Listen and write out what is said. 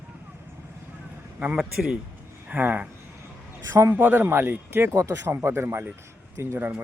Number 3, হ্যাঁ, সম্পদের মালিক কে, কত সম্পদের মালিক তিনজনের মধ্যে?